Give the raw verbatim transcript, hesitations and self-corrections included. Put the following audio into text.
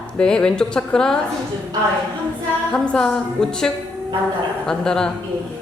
네, 왼쪽 차크라. 아, 예, 함사, 함사, 우측 만다라. 만다라. 예, 예.